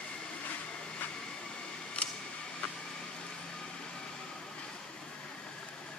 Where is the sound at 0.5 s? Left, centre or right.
Left.